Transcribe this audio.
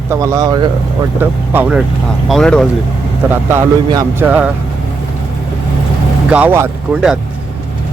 आता मला वाटतं 7:45, हां 7:45 वाजले. तर आता आलो आहे मी आमच्या गावात कोंड्यात.